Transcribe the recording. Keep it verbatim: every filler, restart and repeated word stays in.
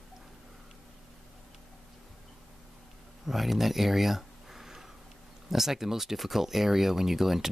Right in that area. That's like the most difficult area when you go into